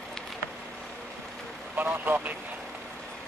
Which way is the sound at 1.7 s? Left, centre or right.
Right.